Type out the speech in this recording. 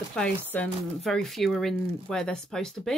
The place, and very few are in where they're supposed to be.